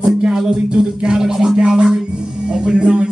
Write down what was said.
To Galilee through the Galaxy Gallery. Opening on.